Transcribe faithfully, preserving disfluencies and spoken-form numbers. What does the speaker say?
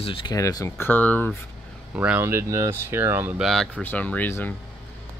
There's kind of some curved roundedness here on the back for some reason.